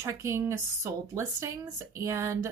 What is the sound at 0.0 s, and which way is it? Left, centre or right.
A woman's voice, centre.